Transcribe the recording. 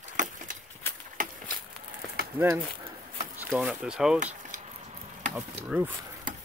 And then, just going up this hose, up the roof.